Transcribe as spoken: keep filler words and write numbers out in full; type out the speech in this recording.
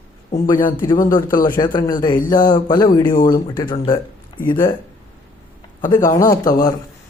മുമ്പ് ഞാൻ തിരുവനന്തപുരത്തുള്ള ക്ഷേത്രങ്ങളുടെ എല്ലാ പല വീഡിയോകളും ഇട്ടിട്ടുണ്ട്. ഇത് അത് കാണാത്തവർ.